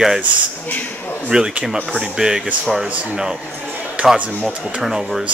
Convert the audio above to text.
Guys really came up pretty big as far as, you know, causing multiple turnovers.